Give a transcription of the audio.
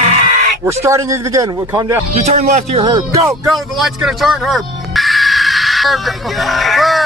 We're starting it again. We'll calm down. You turn left here, Herb. Go, go. The light's gonna turn, Herb. Herb, go. Herb.